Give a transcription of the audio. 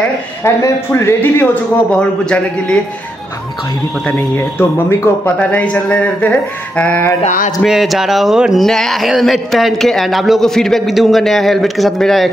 है। एंड मैं full ready भी हो चुका हूँ बहरमपुर जाने के लिए। मम्मी को भी पता नहीं है, तो मम्मी को पता नहीं चलने देते हैं। एंड आज मैं जा रहा हूँ नया हेलमेट पहन के, एंड आप लोगों को फीडबैक भी दूंगा नया हेलमेट के साथ मेरा।